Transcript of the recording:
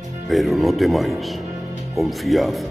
Pero no temáis, confiad.